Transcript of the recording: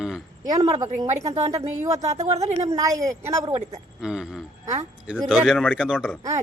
ಏನು ಮಾಡ್ಬೇಕು? ಹಿಂಗೆ ಮಾಡ್ಕೊಂತ ಹೊಂಟ್ರೆ ನೀವು ಇವತ್ತು ಆತ ಹೊಡೆದ್ರೆ ಇನ್ನೊಮ್ಮೆ ನಾಳೆ ಏನಾದ್ರು ಹೊಡಿತಾರೆ. ಹ್ಮ್ ಹ್ಮ್ ಹಾಂ. ಇದು ದೌರ್ಜನ್ಯ ಮಾಡ್ಕೊಂತ ಹೊಂಟ್ರ. ಹಾಂ.